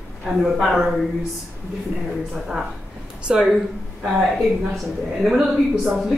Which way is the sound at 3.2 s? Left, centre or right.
Centre.